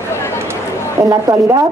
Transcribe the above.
En la actualidad,